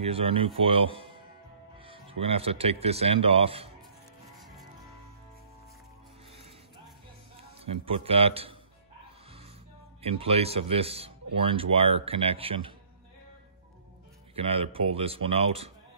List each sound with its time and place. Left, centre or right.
0.0 s speech: centre
7.6 s speech: centre
10.0 s speech: centre
14.3 s speech: centre